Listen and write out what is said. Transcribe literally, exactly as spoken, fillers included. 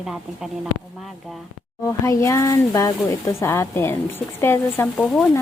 Natin kaninang umaga. So, hayan, bago ito sa atin. six pesos ang puhunan.